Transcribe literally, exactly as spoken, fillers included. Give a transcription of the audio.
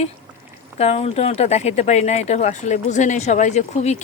কারণ উল্টো উল্টো দেখাইতে পারি না, এটা আসলে বুঝে নেই সবাই যে খুবই।